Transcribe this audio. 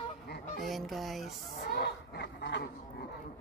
Ayan guys.